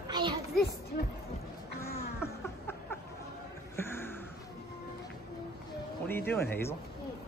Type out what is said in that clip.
I have this to What are you doing, Hazel?